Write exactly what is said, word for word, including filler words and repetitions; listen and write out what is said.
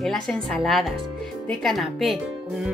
en las ensaladas, de canapé, con